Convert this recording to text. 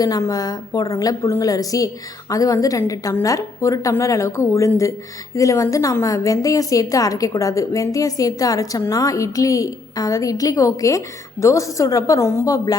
நம்ம போடுறோங்கள புழுங்கல் அரிசி, அது வந்து 2 டம்ளர், 1 டம்ளர் அளவுக்கு உளுந்து. இதில் வந்து நம்ம வெந்தயம் சேர்த்து அரைக்கக்கூடாது. வெந்தயம் சேர்த்து அரைச்சோம்னா இட்லி, அதாவது இட்லிக்கு ஓகே, தோசை சுடுறப்ப ரொம்ப.